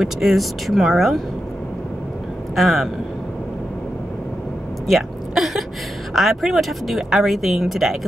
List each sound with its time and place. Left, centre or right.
0.2 s speech: centre
2.5 s speech: centre
4.8 s a sound: centre
6.1 s speech: centre